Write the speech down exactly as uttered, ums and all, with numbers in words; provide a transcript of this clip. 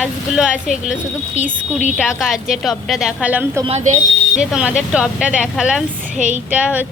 গাছগুলো আছে, এগুলো শুধু পিস কুড়ি টাকা। আর যে টবটা দেখালাম তোমাদের, যে তোমাদের টবটা দেখালাম সেইটা।